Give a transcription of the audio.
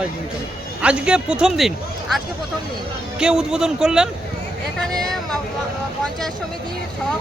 আজকে প্রথম দিন। আজকে প্রথম দিন। কে উদ্বোধন করলেন? এখানে পঞ্চায়েত সমিতির।